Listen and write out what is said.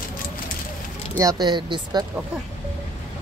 यहाँ पे dispatch. Okay.